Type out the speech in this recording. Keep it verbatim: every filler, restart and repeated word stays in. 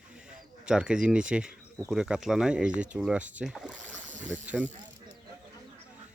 চার কেজির নিচে পুকুরে কাতলা নাই। এই যে চলে আসছে, দেখছেন।